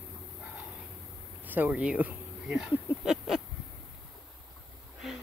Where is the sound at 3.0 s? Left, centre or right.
Centre.